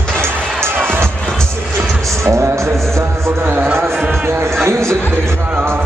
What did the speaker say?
At this time, we're going to ask that music be cut off.